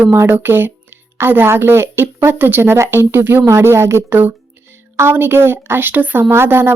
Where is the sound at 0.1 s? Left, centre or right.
Right.